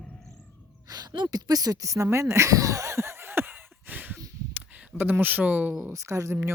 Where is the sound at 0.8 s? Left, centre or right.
Right.